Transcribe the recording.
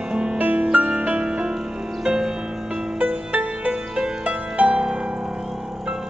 (no speech)